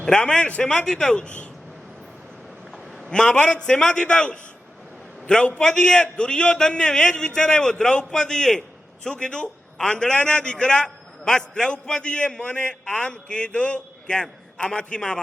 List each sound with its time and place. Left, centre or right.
0.0 s a man's voice: centre
3.1 s a man's voice: centre
3.9 s a man's voice: left